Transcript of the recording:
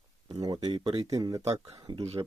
От, і перейти не так дуже.